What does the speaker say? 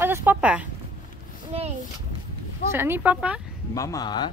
Oh, dat is papa. Nee. Is dat niet papa? Mama.